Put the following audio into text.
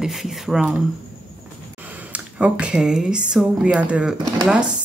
The fifth round. Okay, so we are the last.